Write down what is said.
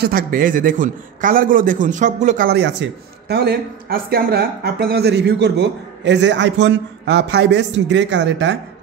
থাকবে। এই যে দেখুন কালারগুলো দেখুন, সবগুলো কালারই আছে। তাহলে আজকে আমরা আপনাদের মাঝে রিভিউ করব এই যে iPhone 5s grey colour এটা।